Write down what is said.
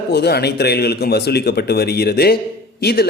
தற்போது அனைத்து ரயில்களுக்கும் வசூலிக்கப்பட்டு வருகிறது. இதில்.